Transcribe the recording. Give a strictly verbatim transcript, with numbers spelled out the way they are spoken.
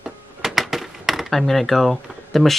I'm gonna go, the machine.